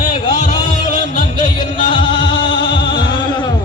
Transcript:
காராள நங்கையின்னா.